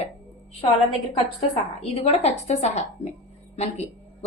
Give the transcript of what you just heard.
Shoulder దగ్గర ఖర్చుతో సహా, ఇది కూడా ఖర్చుతో సహా మనకి.